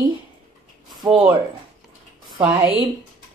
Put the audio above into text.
4, 5,